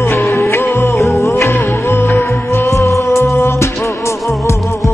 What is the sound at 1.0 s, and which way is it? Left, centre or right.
Music, left.